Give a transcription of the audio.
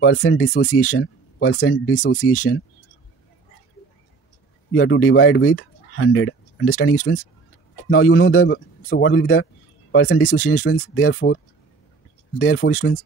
Percent dissociation, you have to divide with 100. Understanding, students? Now you know the, so what will be the percent dissociation, students? Therefore students,